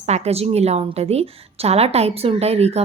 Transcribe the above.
Packaging ఇలా ఉంటుంది. చాలా టైప్స్ ఉంటాయి రీకా.